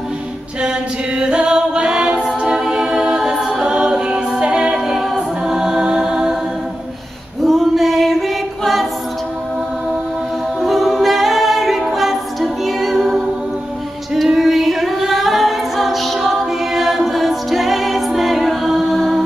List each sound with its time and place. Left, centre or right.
0.6 s music: centre
2.4 s a capella: centre
3.6 s a capella: centre
7.4 s male singing: centre
10.6 s a capella: centre
11.9 s music: centre
14.1 s a capella: centre